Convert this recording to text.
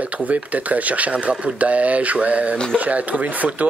Elle trouvait peut-être, elle cherchait un drapeau de Daesh, ou elle a trouvé une photo.